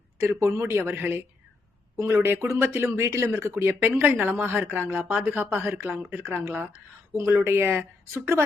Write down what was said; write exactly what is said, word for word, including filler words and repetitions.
திரு பொன்முடி அவர்களே, உங்களுடைய குடும்பத்திலும் வீட்டிலும் இருக்கக்கூடிய பெண்கள் நலமாக இருக்கிறாங்களா? பாதுகாப்பாக இருக்கலாம் இருக்கிறாங்களா? உங்களுடைய சுற்று.